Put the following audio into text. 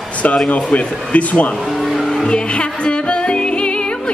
Starting off with this one. You have to believe.